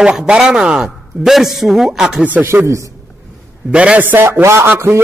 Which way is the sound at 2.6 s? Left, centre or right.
Right.